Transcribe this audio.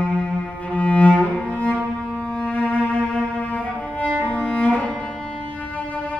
(no speech)